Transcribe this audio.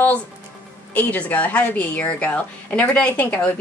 Ages ago, it had to be a year ago, and never did I think I would be